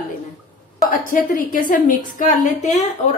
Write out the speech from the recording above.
लेना है। तो अच्छे तरीके से मिक्स कर लेते हैं और।